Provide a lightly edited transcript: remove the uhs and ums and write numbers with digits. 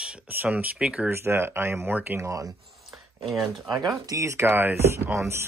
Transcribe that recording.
Some speakers that I am working on. And I got these guys on